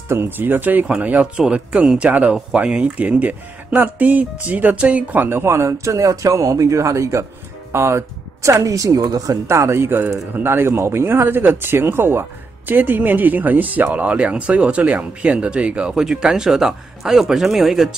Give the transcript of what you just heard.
等级的这一款呢，要做的更加的还原一点点。那低级的这一款的话呢，真的要挑毛病，就是它的一个站立性有一个很大的一个毛病，因为它的这个前后啊接地面积已经很小了啊，两侧又有这两片的这个会去干涉到，还有本身没有一个。